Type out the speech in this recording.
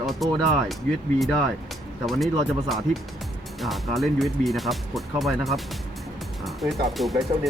Auto ได้ USB ได้ แต่วันนี้เราจะมาสาธิต การเล่น USB นะครับ กดเข้าไปนะครับ เพื่อตอบถูกและโชคดี